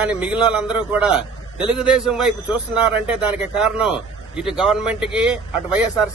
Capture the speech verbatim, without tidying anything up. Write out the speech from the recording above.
కానీ మిగిలిన వాళ్ళందరూ కూడా తెలుగుదేశం వైపు చూస్తున్నారంటే దానికి కారణం ఇటు గవర్నమెంట్ కి అటు వైఎస్ఆర్.